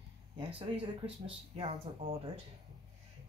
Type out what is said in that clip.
Yeah, so these are the Christmas yarns I've ordered.